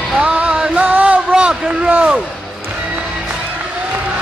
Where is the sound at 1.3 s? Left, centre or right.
Right.